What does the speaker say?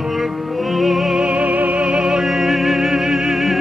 E poi.